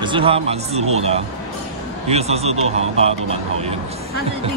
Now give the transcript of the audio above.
可是它蛮识货的啊，因为三色豆好像大家都蛮讨厌。它是绿。